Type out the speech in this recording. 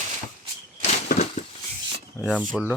জাম পড়লো।